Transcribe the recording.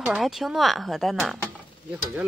会儿还挺暖和的呢。一会儿。